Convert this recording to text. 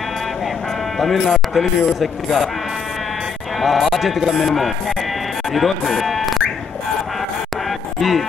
తమిళనాడు తెలుగు యువ శక్తిగా మా బాధ్యతగా మేము ఈరోజు ఈ